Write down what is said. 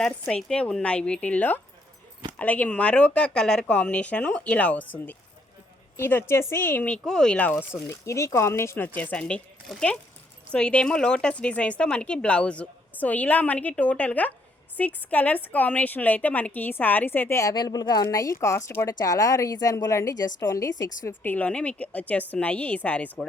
Colours అయితే ఉన్నాయి వీటిల్లో. అలాగే మరొక కలర్ కాంబినేషను ఇలా వస్తుంది. ఇది వచ్చేసి మీకు ఇలా వస్తుంది. ఇది కాంబినేషన్ వచ్చేసండి. ఓకే, సో ఇదేమో లోటస్ డిజైన్స్తో మనకి బ్లౌజు. సో ఇలా మనకి టోటల్గా 6 కలర్స్ కాంబినేషన్లో అయితే మనకి ఈ శారీస్ అయితే అవైలబుల్గా ఉన్నాయి. కాస్ట్ కూడా చాలా రీజనబుల్ అండి. జస్ట్ ఓన్లీ 650లోనే మీకు వచ్చేస్తున్నాయి ఈ శారీస్ కూడా.